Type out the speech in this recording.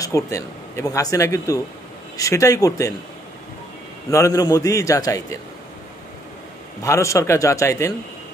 করতেন এবং হাসিনা কিন্তু সেটাই করতেন, নরেন্দ্র মোদী যা চাইতেন, ভারত সরকার যা চাইতেন।